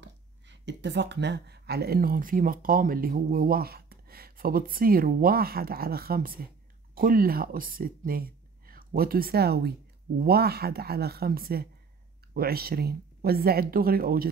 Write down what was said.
اتفقنا على انه في مقام اللي هو 1، فبتصير 1 على 5 كلها أس 2 وتساوي 1 على 25. وزع الدغري وأوجد.